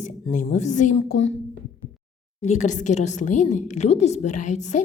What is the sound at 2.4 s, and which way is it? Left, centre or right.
A woman's voice, left.